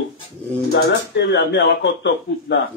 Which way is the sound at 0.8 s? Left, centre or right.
Left.